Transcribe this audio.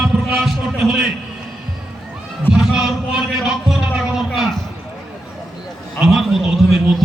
প্রকাশ করতে হলে ভাষার উপর যে দক্ষতা থাকা দরকার। আমার মতো অধমের মধ্যে।